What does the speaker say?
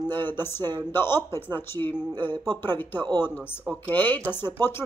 Da opet, znači, popravite odnos, ok? Da se